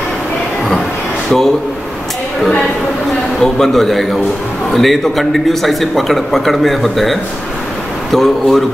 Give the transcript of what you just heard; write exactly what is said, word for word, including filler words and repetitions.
हाँ, तो, तो वो बंद हो जाएगा वो, नहीं तो कंटिन्यूस ऐसे पकड़ पकड़ में होता है तो वो।